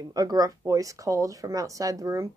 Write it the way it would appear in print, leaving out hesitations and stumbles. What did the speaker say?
A gruff voice called from outside the room.